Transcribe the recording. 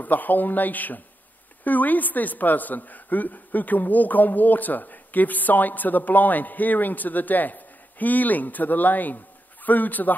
Of the whole nation. Who is this person who can walk on water, give sight to the blind, hearing to the deaf, healing to the lame, food to the